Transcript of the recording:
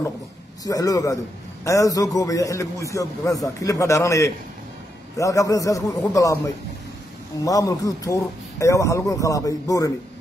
Noqdo si wax loo ogaado ayaa soo koobaya xilliga uu iska garanaysaa kilibka dheeranaya. Dagaalka 94 wuxuu ku bilaabmay maamulkii Tuur ayaa waxaa lagu inqilaabay Boorami.